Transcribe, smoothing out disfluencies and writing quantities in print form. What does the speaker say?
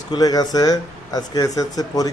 স্কুলে গেছে, আজকে এসএসসি।